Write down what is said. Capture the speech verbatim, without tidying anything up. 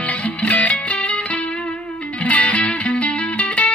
(no speech)